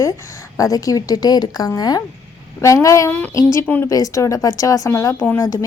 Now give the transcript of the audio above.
வதக்கி விட்டுட்டே இருக்காங்க. வெங்காயம் இஞ்சி பூண்டு பேஸ்ட்டோட பச்சை வாசமெல்லாம் போனதுமே.